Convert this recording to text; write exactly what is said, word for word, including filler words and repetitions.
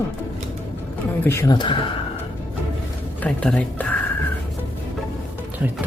아이고, 시원하다. 다 했다, 다 했다. 잘했다.